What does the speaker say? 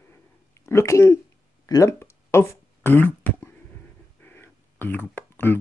Looking lump of gloop. Gloop, gloop.